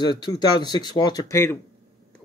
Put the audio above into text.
A 2006 Walter Payton.